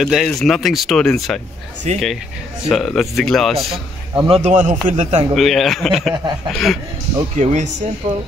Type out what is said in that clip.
There is nothing stored inside. See? Okay, so that's the glass. I'm not the one who filled the tank. Okay? Yeah. Okay, we simple.